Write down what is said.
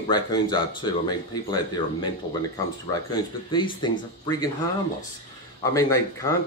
Raccoons are too. I mean, people out there are mental when it comes to raccoons, but these things are friggin' harmless. I mean, they can't